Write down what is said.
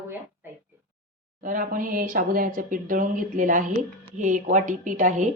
बघूया साहित्य. तर आपण हे साबुदाण्याचं पीठ दळून घेतलेलं आहे. हे एक वाटी पीठ आहे.